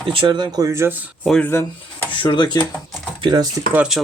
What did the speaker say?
İçeriden koyacağız. O yüzden şuradaki plastik parça.